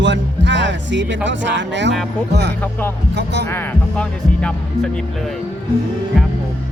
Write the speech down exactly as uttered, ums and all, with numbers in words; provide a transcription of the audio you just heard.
ส่วนถ้าสีเป็นข้าวสารแล้ว มาปุ๊บ ก็ อันนี้ข้าวกล้อง ข้าวกล้อง อ่าข้าวกล้องจะสีดำสนิทเลยครับผม